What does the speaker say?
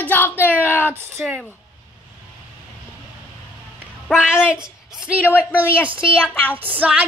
Off their announce table. Riley, see to it for the STF outside.